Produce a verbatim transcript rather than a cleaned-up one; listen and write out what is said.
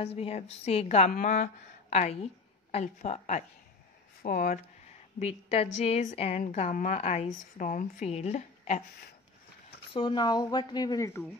We have, say, gamma I alpha I for beta j's and gamma i's from field F. So now what we will do?